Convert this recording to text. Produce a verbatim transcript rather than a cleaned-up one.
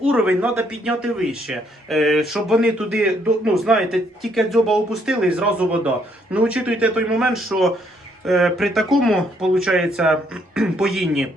Уровень треба підняти вище, е, щоб вони туди, до- ну, знаєте, тільки дзьоба опустили і зразу вода. Ну, учитуйте той момент, що е, при такому, виходить, поїнні.